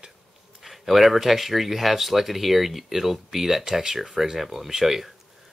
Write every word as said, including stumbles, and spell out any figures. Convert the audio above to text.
And whatever texture you have selected here, it'll be that texture. For example, let me show you.